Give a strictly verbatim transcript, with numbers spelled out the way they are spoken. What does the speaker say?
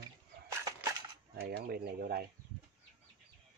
Đây, gắn pin này vô đây.